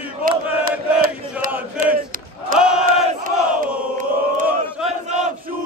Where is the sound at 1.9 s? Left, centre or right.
Right.